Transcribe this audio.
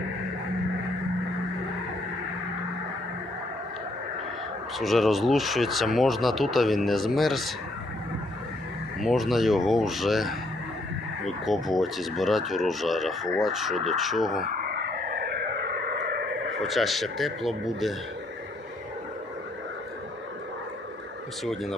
Вже розлущується, можна тут, а він не змерз. Можна його вже викопувати і збирати урожай, рахувати, що до чого. Хоча ще тепло буде. Сьогодні на